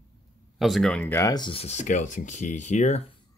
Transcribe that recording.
How's it going, guys? This is SkeletonKey here.